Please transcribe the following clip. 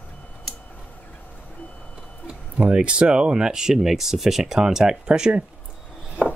Like so, and that should make sufficient contact pressure.